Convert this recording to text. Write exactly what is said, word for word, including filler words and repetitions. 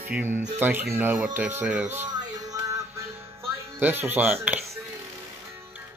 If you think you know what this is. This was like